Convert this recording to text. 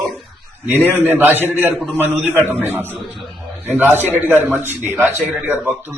నేను రాజశేఖర రెడ్డి గారి కుటుంబాన్ని వదిలిపెట్టను. నేను అసలు నేను రాజశేఖర రెడ్డి గారి మనిషిని, రాజశేఖర రెడ్డి గారి భక్తులు.